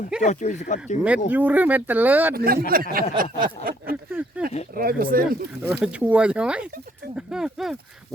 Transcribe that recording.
ចុះជួយសកត់ជើង เม็ดยูหรือเม็ดตะเลิดนี่ 100% ชัวร์ใช่ไหม?